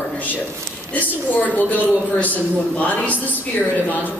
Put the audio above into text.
Partnership. This award will go to a person who embodies the spirit of entrepreneurship.